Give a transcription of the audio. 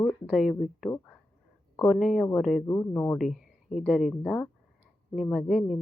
ದಯವಿಟ್ಟು ಕೊನೆಯವರೆಗೂ ನೋಡಿ. ಇದರಿಂದ ನಿಮಗೆ.